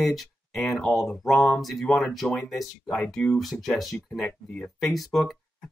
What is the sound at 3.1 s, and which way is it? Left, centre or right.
Speech, centre.